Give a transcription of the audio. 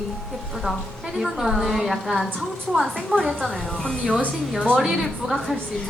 예쁘다. 혜린 언니 예뻐요. 오늘 약간 청초한 생머리 했잖아요. 언니 여신 여신. 머리를 부각할 수 있는.